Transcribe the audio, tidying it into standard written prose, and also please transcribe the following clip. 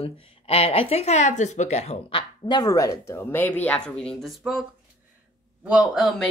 And I think I have this book at home. I never read it though. Maybe after reading this book, well, it'll make